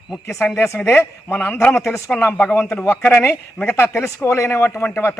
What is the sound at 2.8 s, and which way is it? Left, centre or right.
A man's voice, left.